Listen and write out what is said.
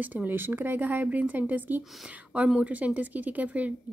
Stimulation कराएगा higher brain centres की और मोटर सेंटर्स की, ठीक है। फिर।